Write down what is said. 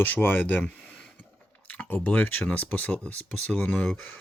Підошва йде облегчена з посиленою.